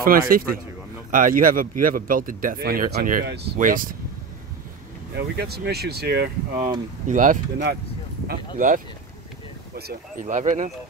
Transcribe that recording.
For my safety. You have a belt of death on your waist. Yep. Yeah, we got some issues here. You live? They're not. Huh? You live? What's that? You live right now?